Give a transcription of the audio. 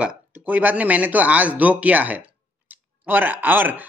तो कोई बात नहीं, मैंने तो आज 2 किया है। और।